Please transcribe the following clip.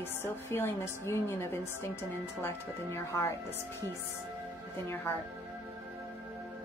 Still feeling this union of instinct and intellect within your heart, this peace within your heart.